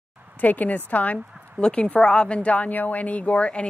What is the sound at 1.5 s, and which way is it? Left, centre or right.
A woman's voice, centre.